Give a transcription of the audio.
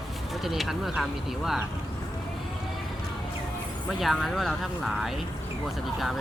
วจเน ครั้นเมื่อคำอิติว่า มะยัง อันว่าเราทั้งหลาย อุโปสถิกา